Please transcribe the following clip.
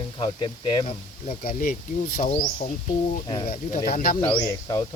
เข้าเต็ม ครับแล้วก็เลขอยู่เสาของปู่นี่ก็อยู่สถานธรรมนี่ เสาเอกเสาโท